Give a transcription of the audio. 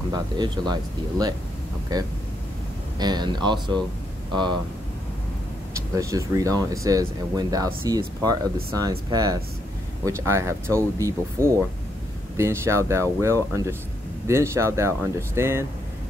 About the Israelites, the elect, okay? And also, let's just read on. It says, and when thou seest part of the signs pass, which I have told thee before, then shalt thou understand.